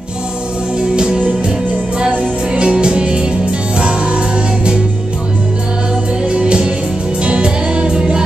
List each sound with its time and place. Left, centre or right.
0.9 s music: right
6.2 s music: right